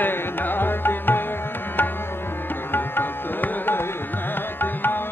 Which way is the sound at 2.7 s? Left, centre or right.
Left.